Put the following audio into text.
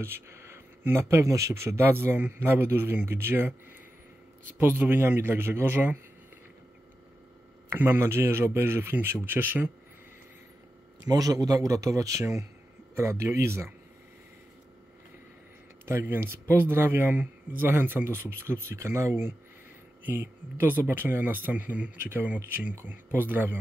Na pewno się przydadzą, nawet już wiem gdzie. Z pozdrowieniami dla Grzegorza. Mam nadzieję, że obejrzy film, się ucieszy. Może uda uratować się Radio Iza. Tak więc pozdrawiam, zachęcam do subskrypcji kanału i do zobaczenia w następnym ciekawym odcinku. Pozdrawiam.